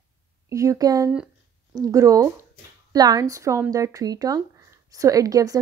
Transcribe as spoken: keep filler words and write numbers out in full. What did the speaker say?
You can grow plants from the tree trunk, so it gives a